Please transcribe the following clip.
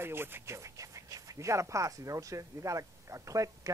You what to do. You got a posse, don't you? You got a clique,